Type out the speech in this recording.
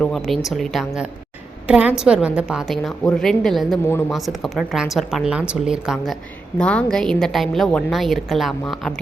அப்படின்னு சொல்லிட்டாங்க. ட்ரான்ஸ்ஃபர் வந்து பார்த்திங்கன்னா ஒரு 2லேருந்து 3 மாதத்துக்கு அப்புறம் ட்ரான்ஸ்ஃபர் பண்ணலான்னு சொல்லியிருக்காங்க. நாங்கள் இந்த டைமில் ஒன்றா இருக்கலாமா?